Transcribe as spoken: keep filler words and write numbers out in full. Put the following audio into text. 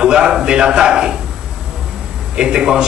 Lugar del ataque. Este.